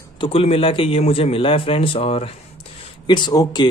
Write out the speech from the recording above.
तो कुल मिला के ये मुझे मिला है फ्रेंड्स, और it's okay.